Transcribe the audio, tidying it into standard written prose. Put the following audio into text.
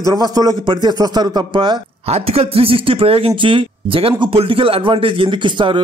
దురవస్థలోకి పడితే చూస్తారు తప్ప ఆర్టికల్ 360 ప్రయోగించి జగన్ కు పొలిటికల్ అడ్వాంటేజ్ ఎందుకు ఇస్తారు?